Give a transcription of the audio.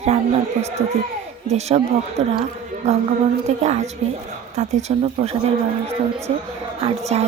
রান্নার প্রস্তুতি। যেসব ভক্তরা গঙ্গাবরণ থেকে আসবে তাদের জন্য প্রসাদের ব্যবস্থা হচ্ছে। আর।